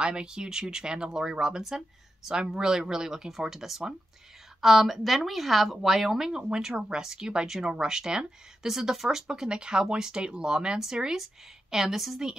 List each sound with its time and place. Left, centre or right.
0.0 s speech: right
8.7 s speech: centre